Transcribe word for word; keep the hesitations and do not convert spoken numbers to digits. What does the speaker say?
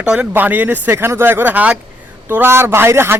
Toilet বানিয়ে এনে সেখানে দয়া করে হাগ, তোরা আর বাইরে হাগ।